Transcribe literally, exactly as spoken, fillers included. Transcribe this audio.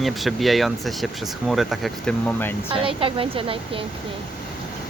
Nie przebijające się przez chmury, tak jak w tym momencie. Ale i tak będzie najpiękniej.